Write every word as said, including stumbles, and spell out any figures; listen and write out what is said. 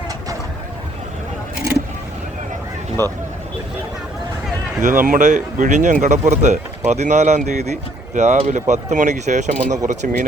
ഉണ്ടോ? ഇത് നമ്മുടെ വിഴിഞ്ഞം കടപ്പുറത്ത് പതിനാലാം തീയതി രാവിലെ പത്ത് മണിക്ക് ശേഷം വന്ന കുറച്ച് മീൻ.